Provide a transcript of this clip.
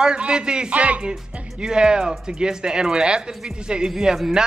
First 15 seconds, you have to guess the animal. And after the 15 seconds, if you have not